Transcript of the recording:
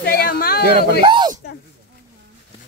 Se llamaba.